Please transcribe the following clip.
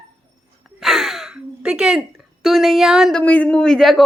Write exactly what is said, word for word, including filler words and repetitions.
તે કે તું નહીં આવે ને તો હું બીજા.